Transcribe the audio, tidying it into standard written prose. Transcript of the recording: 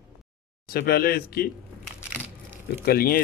सबसे पहले इसकी जो कलियाँ।